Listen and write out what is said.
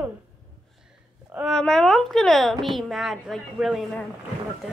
My mom's gonna be mad, like really mad about this.